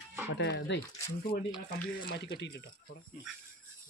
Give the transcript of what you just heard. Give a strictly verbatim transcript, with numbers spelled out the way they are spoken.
മറ്റേ ഇതേ നിങ്ങൾക്ക് വേണ്ടി ആ കമ്പി മാറ്റി കെട്ടിയിട്ടോ അവിടെ.